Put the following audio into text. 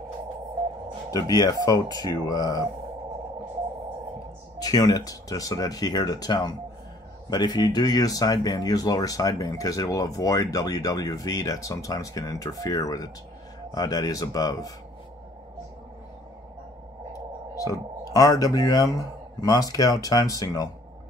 the BFO to tune it so that he hear the tone. But if you do use sideband, use lower sideband because it will avoid WWV that sometimes can interfere with it, that is above. So RWM Moscow time signal.